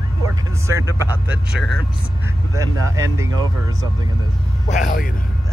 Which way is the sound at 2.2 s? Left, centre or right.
Centre.